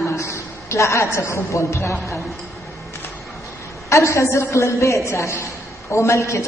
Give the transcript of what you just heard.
ܕܠܐ ܐܬܐ ܚܘܒܗ ܠܦܪܩܢ. ܐܪܚܐ ܙܪܩ ܠܗ ܠܒܝܬܟܝ، ܐܘ ܡܠܟܐ.